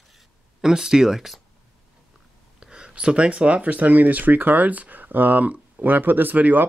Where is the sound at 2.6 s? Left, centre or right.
Centre.